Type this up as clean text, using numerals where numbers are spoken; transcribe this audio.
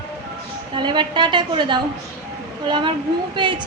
তাহলে এবার টাটা করে দাও, বলে আমার ঘুম পেয়েছে।